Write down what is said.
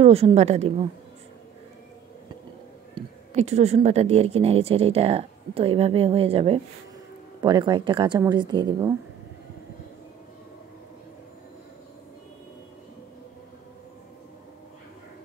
রসুন বাটা দিব, একটু রসুন বাটা দিয়ে আর কি নেড়ে চেড়ে এটা তো এভাবে হয়ে যাবে। পরে কয়েকটা কাঁচামরিচ দিয়ে দিব।